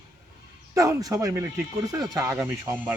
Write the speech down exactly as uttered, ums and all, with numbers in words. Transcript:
তখন সবাই মিলে ঠিক করেছে, আচ্ছা আগামী সোমবার।